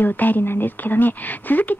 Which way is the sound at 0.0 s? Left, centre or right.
Left.